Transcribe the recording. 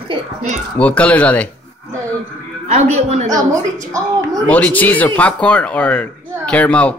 What colors are they? I'll get one of those. Moldy cheese or popcorn or caramel.